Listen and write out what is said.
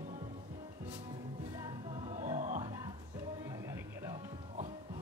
Oh, I gotta get up.